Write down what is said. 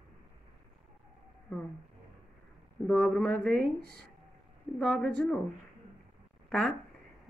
Ó. Dobra uma vez, dobra de novo, tá?